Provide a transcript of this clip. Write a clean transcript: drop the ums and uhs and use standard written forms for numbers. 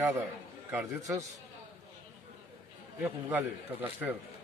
Καρδίτσας. Έχουν βγάλει τα τρακτέρ.